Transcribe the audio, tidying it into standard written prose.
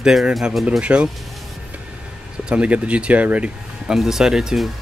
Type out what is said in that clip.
There and have a little show. So time to get the GTI ready. I'm decided to.